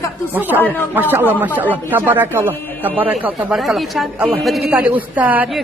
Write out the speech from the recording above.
Masya Allah, Masya Allah, Masya Allah. Tabarakallah, tabarakallah, tabarakallah. Allah, lepas tu kita ada ustaz.